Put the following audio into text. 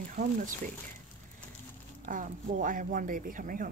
Home this week. Well, I have one baby coming home.